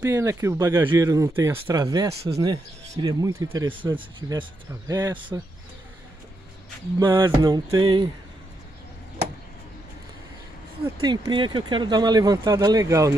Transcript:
Pena que o bagageiro não tem as travessas, né? Seria muito interessante se tivesse travessa, mas não tem. Uma temprinha que eu quero dar uma levantada legal.